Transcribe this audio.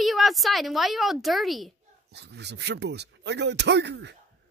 You outside and why are you all dirty? Looking for some shimpos. I got a tiger.